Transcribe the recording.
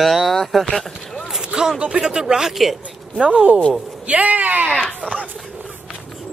Colin, go pick up the rocket. No. Yeah!